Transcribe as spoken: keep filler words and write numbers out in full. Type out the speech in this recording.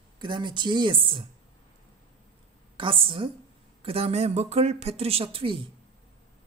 그 다음에 GAS, 가스, 그 다음에 Merkle Patricia tree.